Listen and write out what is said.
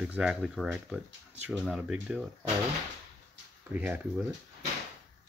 Exactly correct, but it's really not a big deal at all. Pretty happy with it.